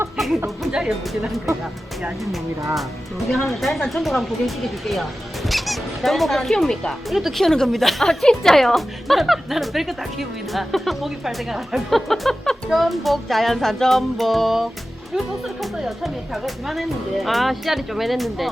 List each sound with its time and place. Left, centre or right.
0.2 s chatter: centre
0.7 s speech: centre
3.2 s speech: centre